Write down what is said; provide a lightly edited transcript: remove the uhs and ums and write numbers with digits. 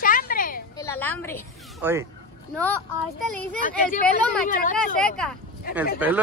Chambre. El alambre. Oye. No, a este le dicen el pelo machaca seca. El pelo.